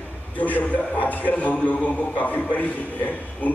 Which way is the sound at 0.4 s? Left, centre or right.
Left.